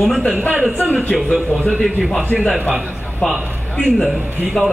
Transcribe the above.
我们等待了这么久的火车电气化，现在把运能提高了。